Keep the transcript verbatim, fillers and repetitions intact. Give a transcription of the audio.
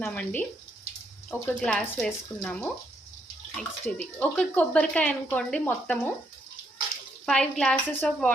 ఒక గ్లాస్ వేసుకున్నాము. నెక్స్ట్ ఇది ఒక కొబ్బరికాయ అనుకోండి. మొత్తము five glasses of.